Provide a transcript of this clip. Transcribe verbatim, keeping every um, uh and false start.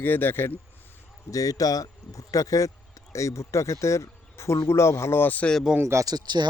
দেখেন যে এটা ভুট্টা ক্ষেত, এই ভুট্টা ক্ষেতের ফুলগুলো ভালো আছে এবং গাছের চেহারা।